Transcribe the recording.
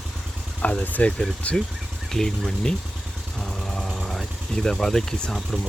அதை சேகரித்து க்ளீன் பண்ணி இதை வதக்கி சாப்பிடும்போது.